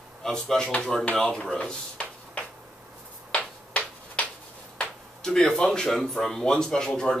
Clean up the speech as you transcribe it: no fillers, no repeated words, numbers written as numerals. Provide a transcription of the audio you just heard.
of special Jordan algebras to be a function from one special Jordan